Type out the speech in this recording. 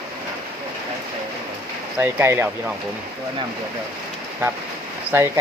ใส่ไก่แล้วพี่น้องผม ตัวน้ำเดือดแล้ว ครับ ใส่ไก่